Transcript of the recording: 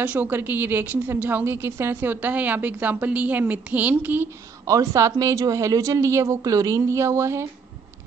Show करके ये reaction समझाऊंगी किस तरह से होता है। यहाँ पे एग्जांपल ली है मीथेन की और साथ में जो हेलोजन ली है वो क्लोरीन लिया हुआ है।